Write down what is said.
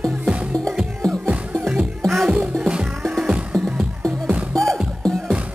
I use.